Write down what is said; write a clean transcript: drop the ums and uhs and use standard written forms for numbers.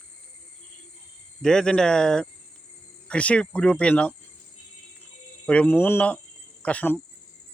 ഇദ്ദേഹത്തിന്റെ കൃഷി ഗ്രൂപ്പിൽ നിന്ന് ഒരു 3 കഷ്ണം.